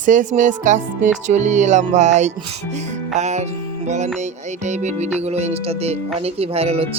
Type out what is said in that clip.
শেষমেশ কাশ্মীর চলে এলাম ভাই, আর বলার নেই। এই টাইপের ভিডিওগুলো ইনস্টাতে অনেকই ভাইরাল হচ্ছে।